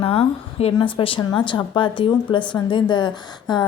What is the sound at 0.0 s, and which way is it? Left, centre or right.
A woman's voice, left.